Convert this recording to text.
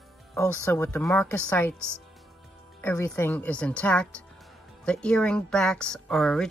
Also with the marcasites, everything is intact. The earring backs are